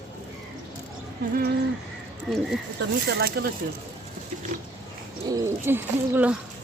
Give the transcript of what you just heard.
এগুলো।